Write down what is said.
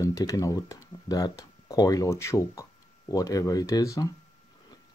And taking out that coil or choke, whatever it is.